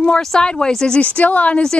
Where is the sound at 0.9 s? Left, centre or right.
Left.